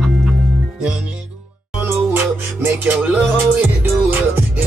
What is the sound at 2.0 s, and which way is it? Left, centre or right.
Music, right.